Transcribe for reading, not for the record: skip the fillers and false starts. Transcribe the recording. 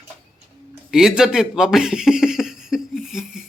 इज्जतीत बापडी.